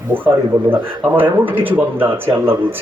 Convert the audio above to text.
বুখারীর বর্ণনা, আমার এমন কিছু বান্দা আছে, আল্লাহ বলছে।